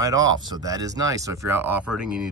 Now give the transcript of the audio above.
Right off. So that is nice. So if you're out off-roading, you need